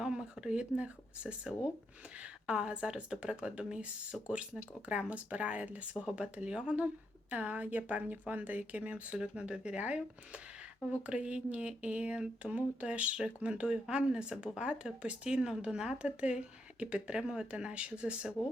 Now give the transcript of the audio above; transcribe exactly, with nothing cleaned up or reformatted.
Рідних у З С У. А зараз, до прикладу, мій сокурсник окремо збирає для свого батальйону. Є певні фонди, яким я абсолютно довіряю в Україні, і тому теж рекомендую вам не забувати постійно донатити і підтримувати наші З С У.